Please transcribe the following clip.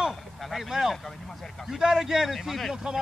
Hey, Leo, do that again and see if you don't come.